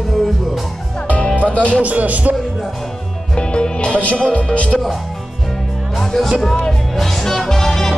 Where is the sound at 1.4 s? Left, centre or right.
Left.